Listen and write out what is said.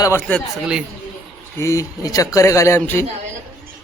बसल्यात सगळी. ही ही चक्कर एक आली आमची.